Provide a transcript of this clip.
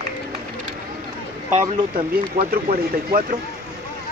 Pablo también 4.44.